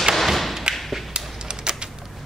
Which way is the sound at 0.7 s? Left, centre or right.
Centre.